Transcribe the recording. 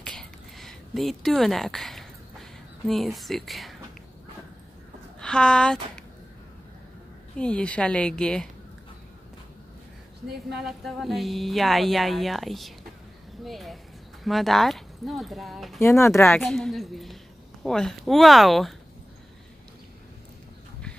De itt ülnek. Nézzük. Hát, így is eléggé. És nézd, mellette van egy... Jaj, jaj, jaj. Miért? Madár? Nadrág. Ja, nadrág. Benne növény. Hol? Wow!